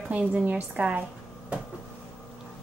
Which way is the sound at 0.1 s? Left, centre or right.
Right.